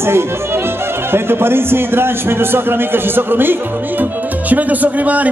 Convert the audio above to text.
Pentru părinții dragi, pentru socra mică și socru mic și pentru socrii mari.